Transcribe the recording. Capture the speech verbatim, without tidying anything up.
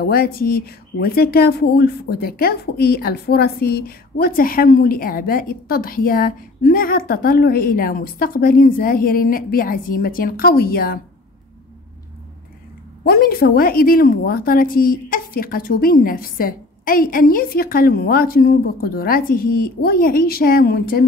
وتكافؤ وتكافؤ الفرص وتحمل أعباء التضحية مع التطلع إلى مستقبل زاهر بعزيمة قوية. ومن فوائد المواطنة الثقة بالنفس، أي أن يثق المواطن بقدراته ويعيش منتميا.